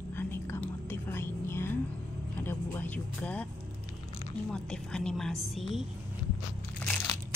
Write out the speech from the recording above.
Aneka motif lainnya, ada buah juga. Ini motif animasi.